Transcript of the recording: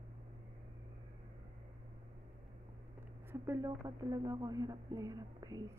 Sa piloka talaga ako hirap na hirap, guys.